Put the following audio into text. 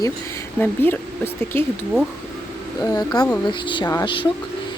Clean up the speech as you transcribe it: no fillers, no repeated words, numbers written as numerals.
Набір ось таких двох кавових чашок.